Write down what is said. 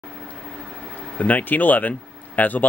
The 1911 Azob.